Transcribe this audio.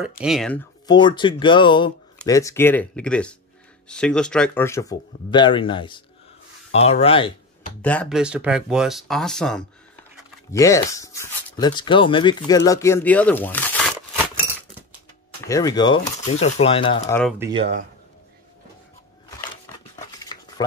And 4 to go. Let's get it. Look at this. Single strike Urshifu. Very nice. All right. That blister pack was awesome. Yes. Let's go. Maybe we could get lucky on the other one. Here we go. Things are flying out of the...